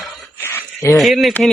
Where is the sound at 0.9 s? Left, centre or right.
Centre.